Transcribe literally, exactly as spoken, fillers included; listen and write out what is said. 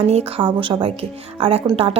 বানিয়ে খাওয়াবো সবাইকে। আর এখন টাটা।